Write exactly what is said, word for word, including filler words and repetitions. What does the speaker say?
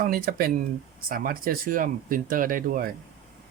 ช่องนี้จะเป็นสามารถที่จะเชื่อมปรินเตอร์ได้ด้วย